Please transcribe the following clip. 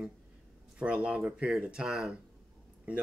For a longer period of time.